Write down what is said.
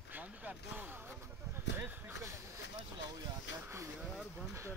बंद कर दो। स्पीकर ना चलाओ यार, बैठो यार, बंद कर।